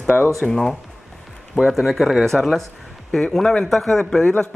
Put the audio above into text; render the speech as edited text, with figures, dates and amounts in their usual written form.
Estado, si no voy a tener que regresarlas. Una ventaja de pedirlas